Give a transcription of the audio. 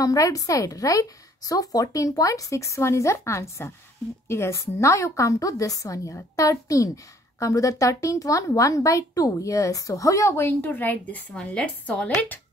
From right side, right? So 14.61 is our answer. Yes, now you come to this one here, 13. Come to the 13th one, 1 by 2. Yes, so how you are going to write this one? Let's solve it.